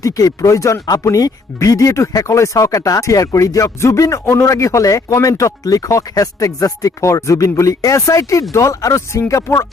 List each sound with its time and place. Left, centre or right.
0.0 s speech: left